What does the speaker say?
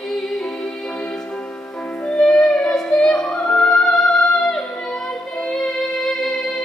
Fließt die Hölle.